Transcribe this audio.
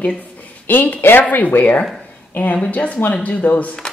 Gets ink everywhere, and we just want to do those